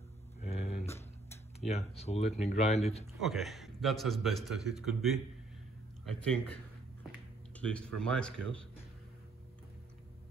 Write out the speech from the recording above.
And yeah, so let me grind it. Okay, that's as best as it could be, I think, at least for my skills.